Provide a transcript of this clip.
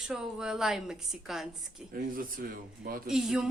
Лайм мексиканський. Він зацвів. Багато І йому.